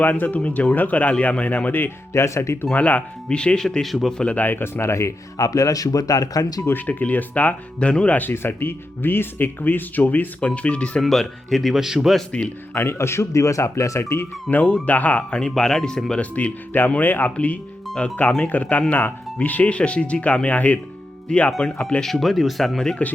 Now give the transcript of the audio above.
देवांचं तुम्ही जेवढं कराल या महिन्यामध्ये, त्यासाठी तुम्हाला विशेष ते शुभ फलदायक असणार आहे. आपल्याला शुभ तारखांची गोष्ट केली असता धनुराशीसाठी 20, 21, 24, 25 डिसेंबर हे दिवस शुभ असतील आणि अशुभ दिवस आपल्यासाठी 9, 10 आणि 12 डिसेंबर असतील. त्यामुळे आपली कामे करताना विशेष अशी जी कामे आहेत ती आपण आपल्या शुभ दिवसांमध्ये कशी